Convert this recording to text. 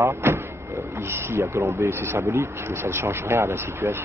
Ici, à Colombey, c'est symbolique, mais ça ne change rien à la situation.